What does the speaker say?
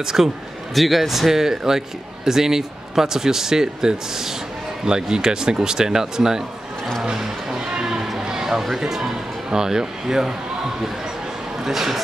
That's cool. Do you guys hear, like, is there any parts of your set that's like you guys think will stand out tonight? Probably our reggaeton. Oh, yep. Yeah. This should.